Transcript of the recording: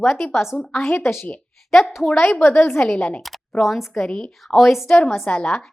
सुरुवातीपासून आहे तशी आहे, त्यात थोडाही बदल झालेला नाही. प्रॉन्स करी, ऑयस्टर मसाला.